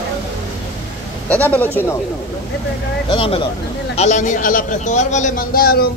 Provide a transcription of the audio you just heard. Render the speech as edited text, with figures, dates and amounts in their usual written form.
Tenémelo, chino. Tenémelo. A la Presto Barba le mandaron.